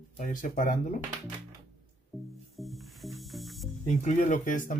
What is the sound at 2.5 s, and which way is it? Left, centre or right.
Snake, centre.